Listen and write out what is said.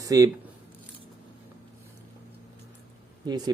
10 20.